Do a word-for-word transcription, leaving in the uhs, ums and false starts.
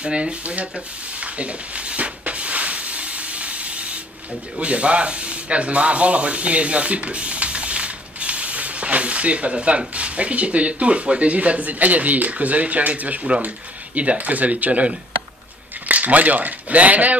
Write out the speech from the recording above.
De én is fújhatok? Igen. Egy, ugyebár, kezd már valahogy kinézni a cipő. Elég szépedeten. Egy kicsit ugye túlfolyt ez így, tehát ez egy egyedi, közelítsen, légy szíves uram, ide közelítsen ön. Magyar. De ne.